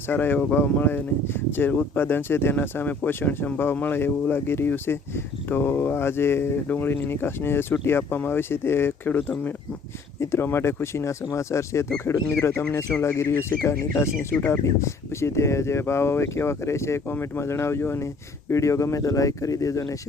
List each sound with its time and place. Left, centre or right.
0.1 s speech: left